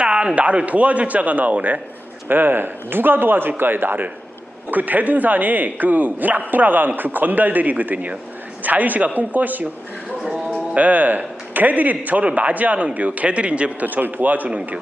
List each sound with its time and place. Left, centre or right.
0.0 s a man's voice: centre; by 9.6 s right
10.8 s speech: right
13.8 s speech: right